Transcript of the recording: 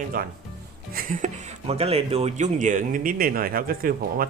ก่อน มันก็เลยดูยุ่งเหยิงนิดๆหน่อยๆครับ ก็คือผมเอามา